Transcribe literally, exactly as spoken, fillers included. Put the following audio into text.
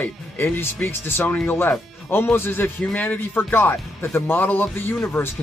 Angie Speaks disowning the left, almost as if humanity forgot that the model of the universe.